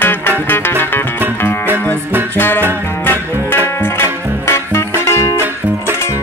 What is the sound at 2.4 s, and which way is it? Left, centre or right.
Music, left.